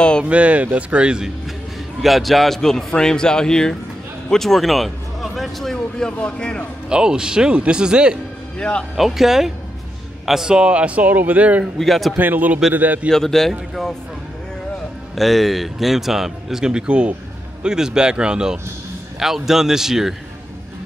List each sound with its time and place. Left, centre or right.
0.2 s a man's voice: centre
2.0 s a man's voice: centre
6.9 s speech: centre
8.5 s a man's voice: centre
8.9 s a man's voice: centre; by 11.6 s right
11.6 s speech: centre
12.2 s a man's voice: right
13.1 s speech: centre
15.1 s speech: centre